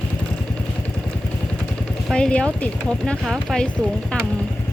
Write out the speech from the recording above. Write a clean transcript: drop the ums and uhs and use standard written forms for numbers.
ไฟเลี้ยวติดครบนะคะ ไฟสูงต่ำ